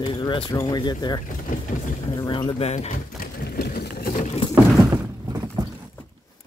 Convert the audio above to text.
There's the restroom when we get there. Right around the bend.